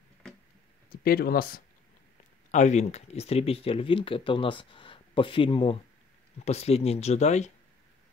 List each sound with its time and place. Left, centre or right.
1.0 s speech: left